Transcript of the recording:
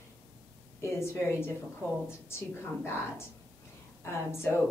is very difficult to combat. So